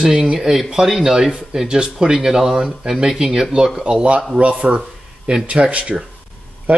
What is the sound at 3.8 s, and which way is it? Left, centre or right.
Speech, right.